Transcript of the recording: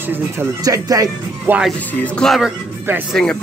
Is intelligente, wise, you see is clever, best singer.